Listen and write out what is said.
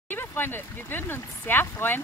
Liebe Freunde, wir würden uns sehr freuen,